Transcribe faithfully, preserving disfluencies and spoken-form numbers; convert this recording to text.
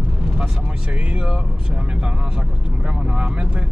Pasa muy seguido, o sea, mientras no nos acostumbremos nuevamente.